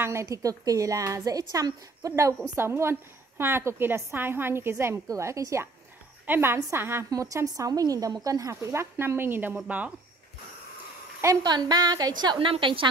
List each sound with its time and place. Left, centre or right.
0.0 s a woman's voice: right
2.5 s a woman's voice: right
5.0 s a woman's voice: right
6.2 s a woman's voice: right
7.4 s a woman's voice: right
11.4 s a woman's voice: right